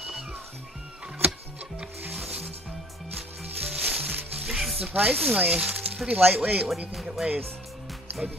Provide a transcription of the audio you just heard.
This is surprisingly pretty lightweight. What do you think it weighs? Maybe.